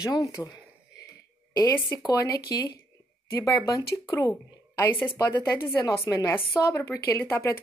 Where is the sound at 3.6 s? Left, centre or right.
Left.